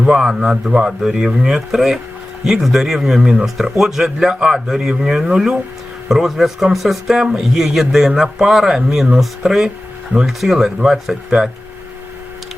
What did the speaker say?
2 на 2 дорівнює 3, х дорівнює мінус 3. Отже, для а дорівнює 0 розв'язком систем є єдина пара мінус 3, 0,25.